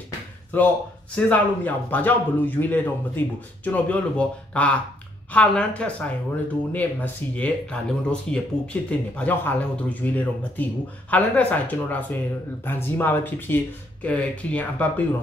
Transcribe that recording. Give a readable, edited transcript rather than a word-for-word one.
ဆိုတော့စဉ်းစားလို့မရဘူး။ဘာကြောင့်ဘလို့ရွေးလဲတော့မသိဘူး။ကျွန်တော်ပြောလို့ပေါ့ဒါဟာလန်ထက်ဆိုင်ရိုနယ်ဒိုနဲ့မက်ဆီရဲ့ဒါလီဝန်ဒိုစကီရဲ့ပိုဖြစ်တဲ့နေ။ဘာကြောင့်ဟာလန်ကိုသူတို့ရွေးလဲတော့မသိဘူး။ဟာလန်ထက်ဆိုင်ကျွန်တော်ဒါဆိုရင်ဘန်ဇီမာပဲဖြစ်ဖြစ်ကီလီယန်အမ်ဘပ်ပေကိုတော့